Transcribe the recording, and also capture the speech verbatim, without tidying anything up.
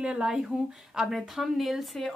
लाई हूँ आपने थंबनेल से।